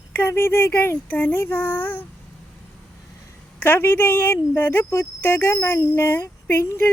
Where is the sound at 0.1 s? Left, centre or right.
Left.